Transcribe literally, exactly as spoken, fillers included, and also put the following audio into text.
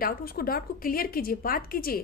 Doubt, उसको doubt को clear कीजिए, बात कीजिए।